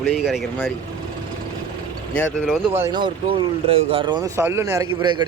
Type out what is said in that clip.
புளி கரைக்கிற மாதிரி. நேற்று இதில் வந்து பார்த்தீங்கன்னா ஒரு டூ வீல் டிரைவ்காரர் வந்து சல்லுன்னு இறக்கி பிரேக்.